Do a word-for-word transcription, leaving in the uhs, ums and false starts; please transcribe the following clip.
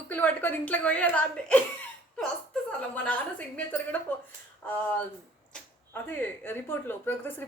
బుక్కులు పట్టుకొని ఇంట్లోకి పోయేదాన్ని మస్తు. అసలు మా నాన్న సిగ్నేచర్ కూడా పో- ఆ, అదే రిపోర్ట్లో, ప్రోగ్రెస్.